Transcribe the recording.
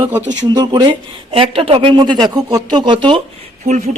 কত সুন্দর করে একটা টবের মধ্যে দেখো কত কত ফুল ফুটে।